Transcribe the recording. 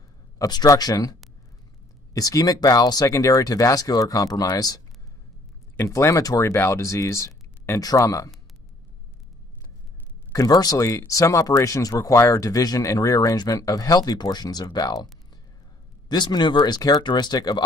obstruction, ischemic bowel secondary to vascular compromise, inflammatory bowel disease, and trauma. Conversely, some operations require division and rearrangement of healthy portions of bowel. This maneuver is characteristic of